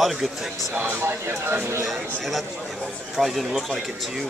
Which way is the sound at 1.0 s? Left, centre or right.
Right.